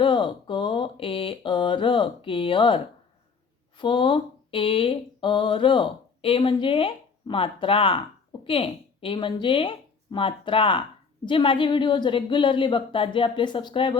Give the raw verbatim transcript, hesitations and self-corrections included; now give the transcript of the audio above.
क ए अ र, केअर. फ ए अ र, ए म्हणजे मात्रा. ओके, ए म्हणजे मात्रा. जे माझे व्हिडिओज रेग्युलरली बघतात, जे आपले सबस्क्रायबर.